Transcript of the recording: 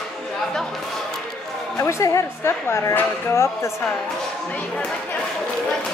Don't. I wish they had a step ladder. I would go up this high. Because I can't.